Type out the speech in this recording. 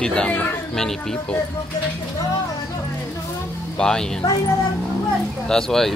See that many people buying. That's why.